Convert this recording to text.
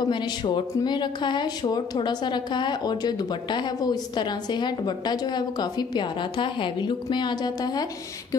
मैंने शॉर्ट में रखा है, शॉर्ट थोड़ा सा रखा है। और जो दुपट्टा है वो इस तरह से है। दुपट्टा जो है वो काफ़ी प्यारा था, हैवी लुक में आ जाता है।